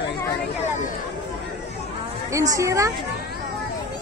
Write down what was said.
In Shira?